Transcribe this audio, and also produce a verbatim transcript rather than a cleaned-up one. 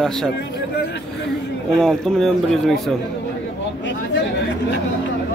Dahshat. o'n olti million bir yuz ming so'm.